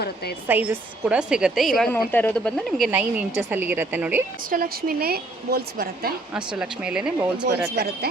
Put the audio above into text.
ಬರುತ್ತೆ ಇದು. ಸೈಜಸ್ ಕೂಡ ಸಿಗುತ್ತೆ. ಇವಾಗ ನೋಡ್ತಾ ಇರೋದು ಬಂದು ನಿಮಗೆ 9 ಇಂಚಸ್ ಅಲ್ಲಿ ಇರುತ್ತೆ ನೋಡಿ. ಅಷ್ಟಲಕ್ಷ್ಮಿನೇ ಬೋಲ್ಸ್ ಬರುತ್ತೆ. ಅಷ್ಟಲಕ್ಷ್ಮಿಯಲ್ಲೇನೆ ಬೌಲ್ಸ್ ಬರುತ್ತೆ. ಬರುತ್ತೆ.